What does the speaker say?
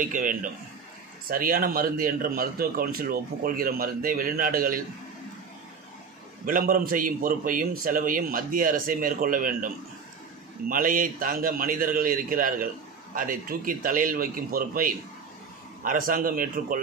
வேண்டும். சரியான மருந்து என்று மருத்துவ கவுன்சில் ஒப்புக்கொள்கிற மருந்தை வெளிநாடுகளில் விளம்பரம் செய்யும் பொறுப்பையும் செலவையும் மத்திய அரசே மேற்கொள்ள வேண்டும். மலையை தாங்க மனிதர்கள் இருக்கிறார்கள். அதை தூக்கி தலையில் வைக்கும் பொறுப்பை அரசாங்கம் ஏற்றுக்கொள்ள.